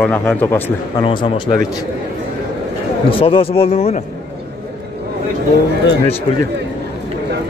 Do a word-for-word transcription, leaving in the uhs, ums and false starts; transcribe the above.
Narxlarni topasizlar. Mana bo'lmasam boshladik. Savdosi bo'ldimi buni? Bo'ldi. Nechi pulga?